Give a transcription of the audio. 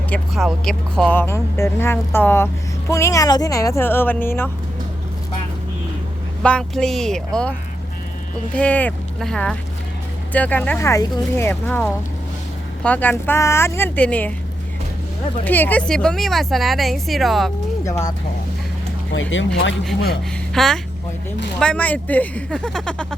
เก็บเข่าเก็บของเดินทางต่อ พรุ่งนี้งานเราที่ไหนนะเธอเออวันนี้เนาะ บางพลี บางพลีโอ้กรุงเทพนะคะ เจอกันนะคะที่กรุงเทพเฮาพอกันป้าดเงินตินี่ พี่คือสิบ่มีวาสนาได้จังซี่ดอก อย่าว่าถอหอยเต็มหัวอยู่กูเมื่อ ฮะ หอยเต็มหัว ใบไม้ติ